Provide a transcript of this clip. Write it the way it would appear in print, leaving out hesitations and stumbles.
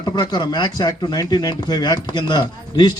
చట్ట ప్రకారం max act 1995 act కింద రిజిస్టర్.